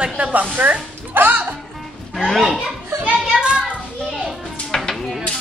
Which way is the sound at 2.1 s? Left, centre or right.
Centre.